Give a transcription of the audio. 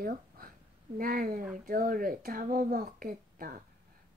나는 너를 잡아먹겠다.